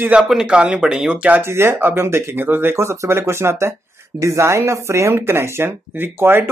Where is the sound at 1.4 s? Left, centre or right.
Right.